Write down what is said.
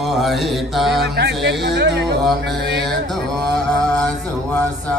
Lohitaṃ sedo medo assu vasā